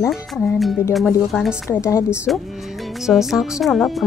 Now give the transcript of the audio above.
And ভিডিঅ' মই দিব পৰা নাছিলোঁ, এটাহে দিছোঁ। চ' চাওকচোন অলপ।